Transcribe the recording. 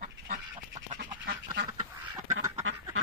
(no speech)